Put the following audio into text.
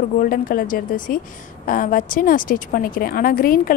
ஒரு golden colour zardozi வச்சு நான் ஸ்டிச் பண்ணிக்கிறேன். ஆனால் க்ரீன் கலர்.